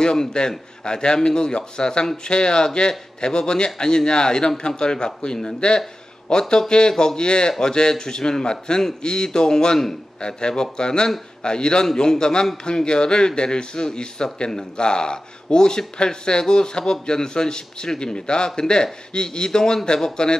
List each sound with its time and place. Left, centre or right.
0.0 s a man's voice: left
7.2 s a man's voice: left
14.8 s a man's voice: left